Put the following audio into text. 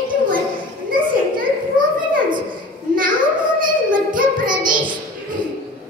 In the Central Province, now known as Madhya Pradesh.